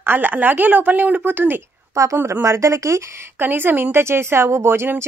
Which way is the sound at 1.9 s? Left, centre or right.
Right.